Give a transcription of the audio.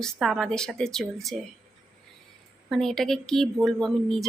অবস্থা আমাদের সাথে চলছে। মানে এটাকে কি বলবো আমি নিজে।